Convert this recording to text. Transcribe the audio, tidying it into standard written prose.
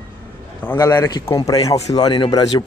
Então a galera que compra em Ralph Lauren no Brasil.